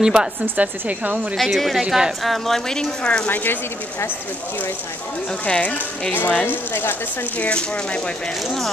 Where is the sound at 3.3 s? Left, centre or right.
Left.